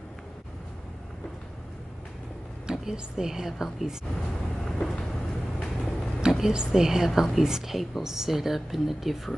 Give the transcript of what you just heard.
I guess they have all these tables set up in the different